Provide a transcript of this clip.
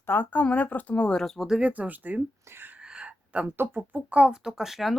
Така, мене просто малий розбудив, як завжди. Там то попукав, то кашлянув.